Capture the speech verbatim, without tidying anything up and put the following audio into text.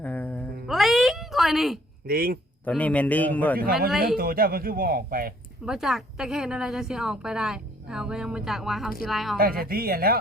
อ ลิงข่อยนี่ ลิง ตอนนี้แม่นลิงบ่ คือว่าอยู่ในตัวเจ้ามันคือบ่ออกไป บ่จักแต่เห็นอะไรจะสิออกไปได้เฮาก็ยังบ่จักว่าเฮาสิไล่ออก ตั้งสติอันแล้ว